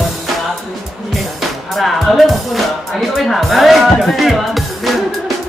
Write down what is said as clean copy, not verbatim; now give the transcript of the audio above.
ครับ พระราม เอาเรื่องของคุณเหรออันนี้ก็ไม่ถามนะ เฮ้ยเดี๋ยวสิ